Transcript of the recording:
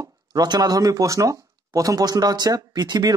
রচনাধর্মী প্রশ্ন। প্রথম প্রশ্নটা হচ্ছে, পৃথিবীর